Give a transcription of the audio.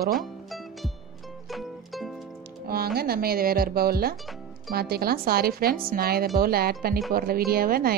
போகிறோம். வாங்க நம்ம இதை வேற ஒரு பவுலில் மாற்றிக்கலாம். சாரி ஃப்ரெண்ட்ஸ், நான் இதை பவுலில் ஆட் பண்ணி போடுற வீடியோவை நான்